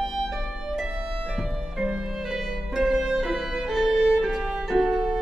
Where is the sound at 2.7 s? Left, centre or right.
Centre.